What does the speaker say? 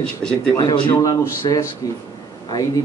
A gente tem Uma reunião lá no Sesc, ainda em